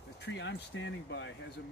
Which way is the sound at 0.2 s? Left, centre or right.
Left.